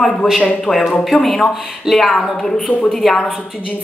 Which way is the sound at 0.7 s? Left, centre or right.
Left.